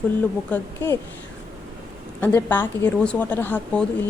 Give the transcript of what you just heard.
Full ಮುಖಕ್ಕೆ, ಅಂದರೆ ಪ್ಯಾಕಿಗೆ rose water ಹಾಕ್ಬೋದು. ಇಲ್ಲ.